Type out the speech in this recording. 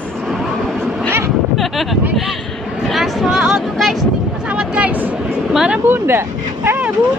Tuh guys, di pesawat guys. Mana Bunda? Bu.